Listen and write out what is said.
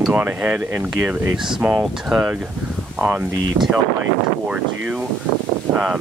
Go on ahead and give a small tug on the tail light towards you.